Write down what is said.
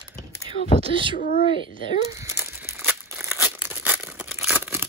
I'll put this right there.